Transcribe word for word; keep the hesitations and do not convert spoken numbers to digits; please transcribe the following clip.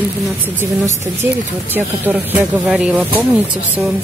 двенадцать девяносто девять, вот те, о которых я говорила. Помните, в своем